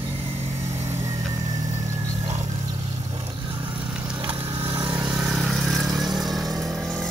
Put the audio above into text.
(no speech)